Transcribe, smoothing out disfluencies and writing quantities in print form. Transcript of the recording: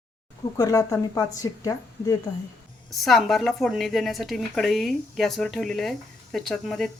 कुकरला आता मी 5 शिट्ट्या देत आहे. सांबारला फोडणी देण्यासाठी मी कढई गॅसवर ठेवलेली आहे. त्याच्यामध्ये.